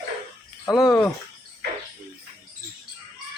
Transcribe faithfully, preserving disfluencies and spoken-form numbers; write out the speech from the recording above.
Hello.